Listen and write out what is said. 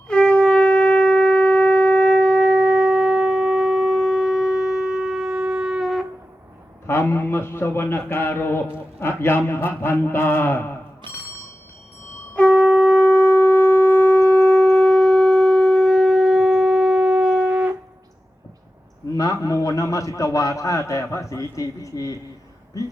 Dhammassavanakālo ayambhadantā. Namo namassitvā ข้าแต่พระศรีตรีพิธี